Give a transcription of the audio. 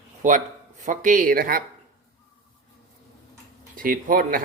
ขวดฟอกกี้นะครับ ฉีดพ่นนะ